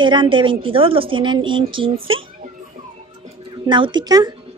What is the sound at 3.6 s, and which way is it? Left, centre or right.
Speech, centre.